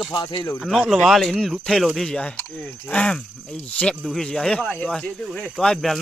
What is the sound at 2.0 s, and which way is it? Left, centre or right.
Speech, centre.